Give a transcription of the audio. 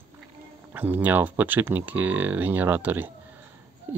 Міняв подшипники в генераторі.